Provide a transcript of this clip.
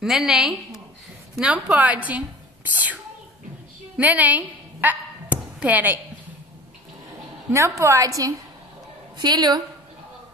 Neném, não pode. Neném. Ah, pera aí. Não pode. Filho.